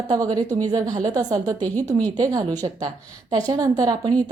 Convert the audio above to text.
वगैरे तुम्ही जर घालत असाल तर तेही तुम्ही इथे घालू शकता. त्याच्यानंतर आपण इथं